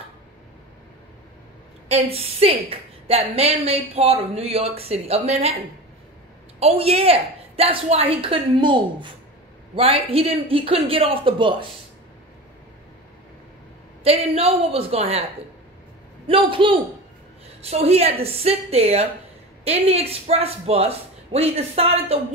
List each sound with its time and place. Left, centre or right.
1.9 s a woman's voice: right
6.6 s a woman's voice: right
14.0 s a woman's voice: right
16.3 s a woman's voice: right